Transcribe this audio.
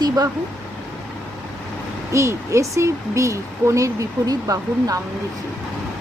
বাহু। ই ACB কোণের বিপরীত বাহুর নাম লিখি।